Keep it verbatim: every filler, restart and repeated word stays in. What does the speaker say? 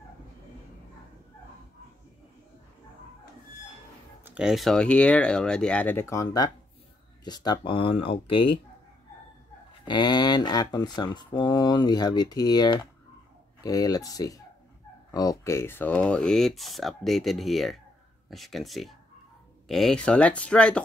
Okay, so here I already added the contact. Just tap on okay. And Akon Sam's phone, we have it here. Okay, let's see. Okay, so it's updated here, as you can see. Okay, so let's try to